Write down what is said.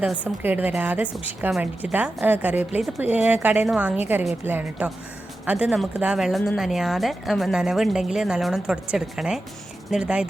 ദിവസം കേടുവരാതെ സൂക്ഷിക്കാൻ വേണ്ടിയിട്ട് ഇതാ കറിവേപ്പില. ഇത് കടയിൽ നിന്ന് വാങ്ങിയ കറിവേപ്പിലയാണ് കേട്ടോ. അത് നമുക്കിതാ വെള്ളമൊന്നും നനയാതെ, നനവുണ്ടെങ്കിൽ നല്ലോണം തുടച്ചെടുക്കണേ. എന്നിട്ട് ഇതാ.